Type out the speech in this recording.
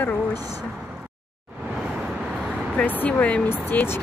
Роща. Красивое местечко.